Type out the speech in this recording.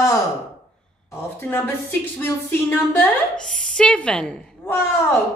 After number 6, we'll see number 7. Wow.